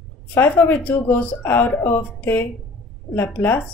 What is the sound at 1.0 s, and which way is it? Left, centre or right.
Speech, left.